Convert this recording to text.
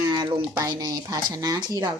ลงไปในภาชนะที่เรา